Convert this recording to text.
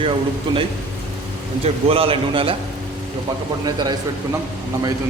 ఉడుకుతున్నాయి, మంచిగా గోలాలి నూనెల. ఇక పక్క పొట్టునైతే రైస్ పెట్టుకున్నాం, అన్నం అవుతుంది.